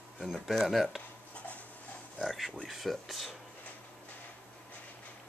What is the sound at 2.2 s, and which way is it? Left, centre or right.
Speech, centre.